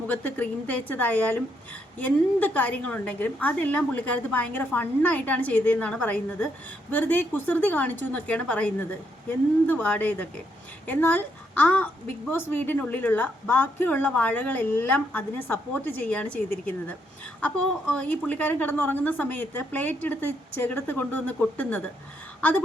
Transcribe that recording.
മുഖത്ത് ക്രീം തേച്ചതായാലും എന്ത് കാര്യങ്ങളുണ്ടെങ്കിലും അതെല്ലാം പുള്ളിക്കാരത്തി ഭയങ്കര ഫണ്ണായിട്ടാണ് ചെയ്തതെന്നാണ് പറയുന്നത്. വെറുതെ കുസൃതി കാണിച്ചു എന്നൊക്കെയാണ് പറയുന്നത്. എന്ത് വാടേ ഇതൊക്കെ. എന്നാൽ ആ ബിഗ് ബോസ് വീടിനുള്ളിലുള്ള ബാക്കിയുള്ള വാഴകളെല്ലാം അതിനെ സപ്പോർട്ട് ചെയ്യുകയാണ് ചെയ്തിരിക്കുന്നത്. അപ്പോൾ ഈ പുള്ളിക്കാരൻ കിടന്നുറങ്ങുന്ന സമയത്ത് പ്ലേറ്റ് എടുത്ത് ചെകിടത്ത് കൊണ്ടുവന്ന് കൊട്ടുന്നത് അത്.